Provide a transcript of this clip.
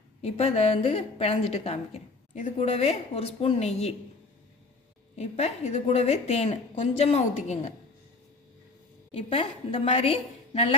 இப்போ இதை வந்து பிணைஞ்சிட்டு காமிக்கிறேன். இது கூடவே ஒரு ஸ்பூன் நெய். இப்போ இது கூடவே தேன் கொஞ்சமாக ஊற்றிக்கோங்க. இப்போ இந்த மாதிரி நல்லா.